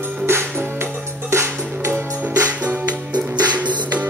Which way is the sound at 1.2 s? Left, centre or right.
Right.